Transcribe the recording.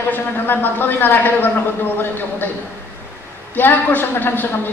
सङ्गठनलाई मतलबै नराखेर गर्न खोज्नुभयो भने त्यो हुँदैन। त्यहाँको सङ्गठनसँग।